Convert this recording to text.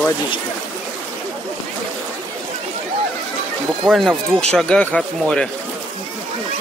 Водичка. Буквально в двух шагах от моря.